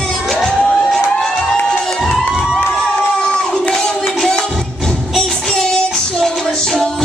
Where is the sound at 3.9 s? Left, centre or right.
Centre.